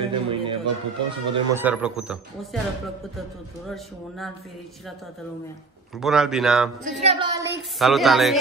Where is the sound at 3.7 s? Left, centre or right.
Centre.